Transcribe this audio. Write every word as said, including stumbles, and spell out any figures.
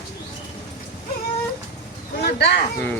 হুম।